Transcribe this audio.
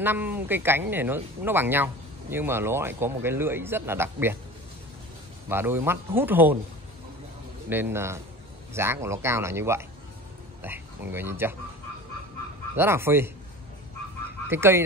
Năm cái cánh này nó bằng nhau nhưng mà nó lại có một cái lưỡi rất là đặc biệt và đôi mắt hút hồn, nên là giá của nó cao là như vậy. Đây, mọi người nhìn chưa, rất là phê. Cái cây.